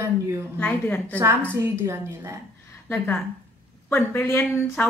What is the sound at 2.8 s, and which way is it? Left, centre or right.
A woman's voice, left.